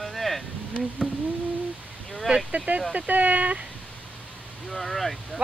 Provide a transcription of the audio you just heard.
There. You're right. Da, da, da, da, da. You are right.